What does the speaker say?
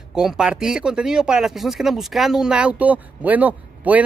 Compartir este contenido para las personas que andan buscando un auto. Bueno, pueden